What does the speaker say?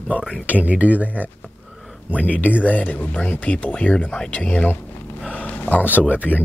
button. Can you do that? When you do that, it will bring people here to my channel. Also, if you're